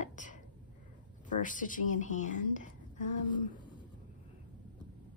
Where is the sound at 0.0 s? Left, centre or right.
Left.